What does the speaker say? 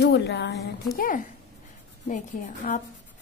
झूल रहा है, ठीक है। देखिए आप।